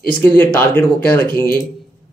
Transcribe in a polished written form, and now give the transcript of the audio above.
इसके लिए टारगेट को क्या रखेंगे?